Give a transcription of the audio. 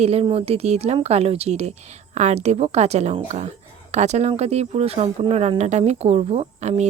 তেলের মধ্যে দিয়ে দিলাম কালো জিরে আর দেবো কাঁচা লঙ্কা। কাঁচা লঙ্কা দিয়ে পুরো সম্পূর্ণ রান্নাটা আমি করব। আমি।